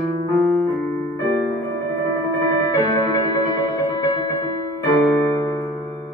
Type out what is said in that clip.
(no speech)